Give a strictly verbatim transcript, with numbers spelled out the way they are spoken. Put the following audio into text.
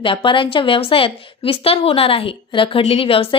व्यापाऱ्यांच्या व्यवसायात विस्तार होणार आहे. रखडलेली व्यवसाय.